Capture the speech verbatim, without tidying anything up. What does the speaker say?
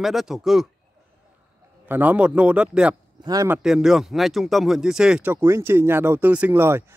Mét đất thổ cư. Phải nói một lô đất đẹp, hai mặt tiền đường, ngay trung tâm huyện Chư Sê cho quý anh chị nhà đầu tư sinh lời.